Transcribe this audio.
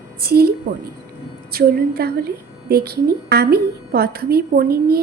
Chilli পনির। চলুন তাহলে দেখিনি। আমি প্রথমেই পনির নিয়ে